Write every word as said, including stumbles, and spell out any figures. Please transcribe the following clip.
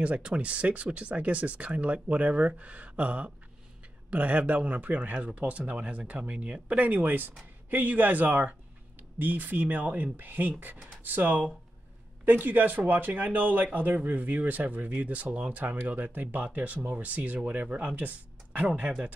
It's like twenty-six, which is, I guess it's kind of like whatever. Uh, but I have that one on pre-order Hasbro Pulse, and that one hasn't come in yet. But anyways, here you guys are, the female in pink. So thank you guys for watching. I know like other reviewers have reviewed this a long time ago that they bought theirs from overseas or whatever. I'm just, I don't have that time.